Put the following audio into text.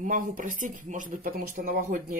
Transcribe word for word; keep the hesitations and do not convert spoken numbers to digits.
Могу простить, может быть, потому что новогодние.